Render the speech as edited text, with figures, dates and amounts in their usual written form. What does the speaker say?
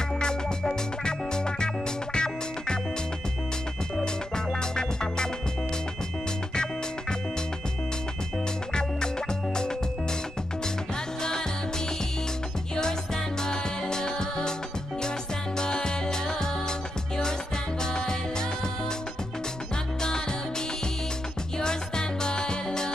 Not gonna be your standby love, your standby love, your standby love. Not gonna be your standby love.